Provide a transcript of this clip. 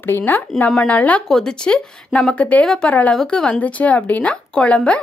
அப்படின்னா நம்ம நல்லா கொதிச்சு நமக்கு தேவைப்படுற அளவுக்கு வந்துச்சு அப்படின்னா குழம்ப.